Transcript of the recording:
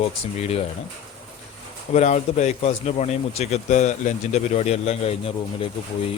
Unboxing video ആണ്. അപ്പോൾ രാവിലത്തെ ബ്രേക്ക്ഫാസ്റ്റിന്റെ പണിയും ഉച്ചക്കത്തെ ലഞ്ചിന്റെ പരിപാടിയെല്ലാം കഴിഞ്ഞ് റൂമിലേക്ക് പോയി.